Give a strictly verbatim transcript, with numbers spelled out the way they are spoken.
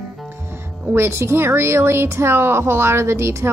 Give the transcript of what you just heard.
Which you can't really tell a whole lot of the detail.